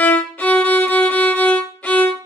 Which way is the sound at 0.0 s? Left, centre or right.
Left.